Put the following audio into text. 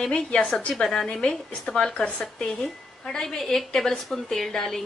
में या सब्जी बनाने में इस्तेमाल कर सकते हैं। कढ़ाई में 1 टेबलस्पून तेल डालेंगे।